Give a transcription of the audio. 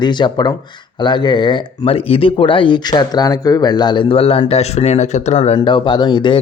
చెప్పడం. అలాగే మరి ఇది కూడా ఈ క్షేత్రానికి వెళ్ళాలి. ఎందువల్ల అంటే అశ్విని నక్షత్రం రెండవ పాదం ఇదే.